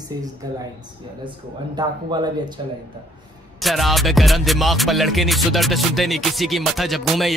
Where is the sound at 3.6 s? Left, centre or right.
Centre.